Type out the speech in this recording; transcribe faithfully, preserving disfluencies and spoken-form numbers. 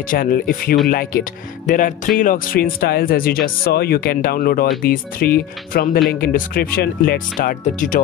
Channel if you like it. There are three lock screen styles, as you just saw. You can download all these three from the link in description. Let's start the tutorial.